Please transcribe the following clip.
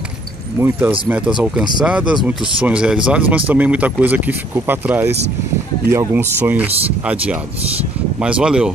Muitas metas alcançadas, muitos sonhos realizados, mas também muita coisa que ficou para trás e alguns sonhos adiados. Mas valeu!